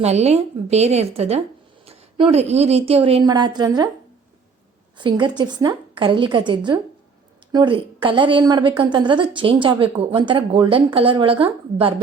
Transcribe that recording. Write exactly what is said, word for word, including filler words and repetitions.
ಸ್ಮೆಲ್ಲೇ ಬೇರೆ ಇರ್ತದೆ ನೋಡಿರಿ. ಈ ರೀತಿ ಅವ್ರು ಏನು ಮಾಡಾತ್ರ ಅಂದ್ರೆ ಫಿಂಗರ್ ಚಿಪ್ಸ್ನ ಕರಿಲಿಕತ್ತಿದ್ರು ನೋಡಿರಿ. ಕಲರ್ ಏನು ಮಾಡ್ಬೇಕಂತಂದ್ರೆ ಅದು ಚೇಂಜ್ ಆಗಬೇಕು, ಒಂಥರ ಗೋಲ್ಡನ್ ಕಲರ್ ಒಳಗೆ ಬರ್ಬೇಕು.